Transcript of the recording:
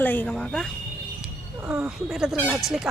ಈಗ ಅವಾಗ ಬೇರೆದ್ರಲ್ಲಿ ಹಚ್ಲಿಕ್ಕೆ.